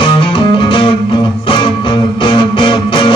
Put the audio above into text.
(no speech)